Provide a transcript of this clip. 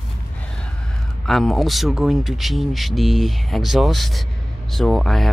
I'm also going to change the exhaust. So I have